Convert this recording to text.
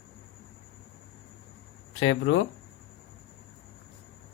February.